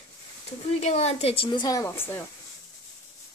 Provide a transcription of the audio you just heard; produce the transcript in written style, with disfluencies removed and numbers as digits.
도플갱어한테 지는 사람 없어요.